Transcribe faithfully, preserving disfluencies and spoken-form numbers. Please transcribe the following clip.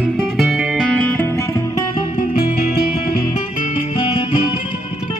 (no speech)